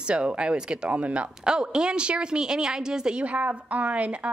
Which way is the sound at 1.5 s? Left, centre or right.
Right.